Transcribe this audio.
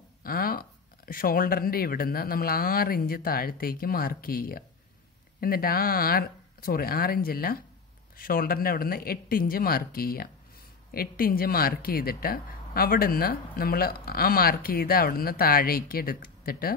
ആ ഷോൾഡറിന്റെ ഇവിടുന്ന് നമ്മൾ 6 ഇഞ്ച് താഴത്തേക്ക് മാർക്ക് ചെയ്യുക. എന്നിട്ട് ആ 6 ഇഞ്ചല്ല, ഷോൾഡറിന്റെ അവിടുന്ന് 8 ഇഞ്ച് മാർക്ക് ചെയ്യുക. 8 ഇഞ്ച് മാർക്ക് ചെയ്തിട്ട് അവിടുന്ന് നമ്മൾ ആ മാർക്ക് ചെയ്ത് അവിടുന്ന് താഴേക്ക് എടുത്തിട്ട്.